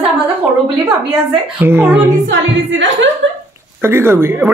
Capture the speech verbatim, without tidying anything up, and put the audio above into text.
আমাক যে সৰু বুলি ভাবি আছে, সৰু ছোৱালী নিচিনা। তই কি কৰিবি?